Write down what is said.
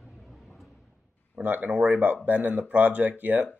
We're not going to worry about bending the project yet.